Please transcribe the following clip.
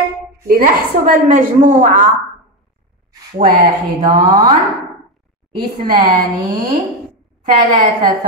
لنحسب المجموعة. 1، 2، 3.